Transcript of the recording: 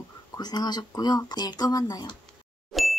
고생하셨고요. 내일 또 만나요.